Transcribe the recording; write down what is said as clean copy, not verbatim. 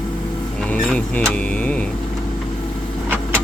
อืมหือ